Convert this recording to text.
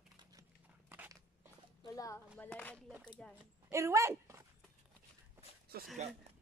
Wala, malalaglag ka dyan. Irwin! Sus ka.